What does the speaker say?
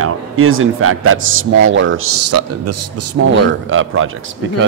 Is in fact that smaller, the smaller projects, because.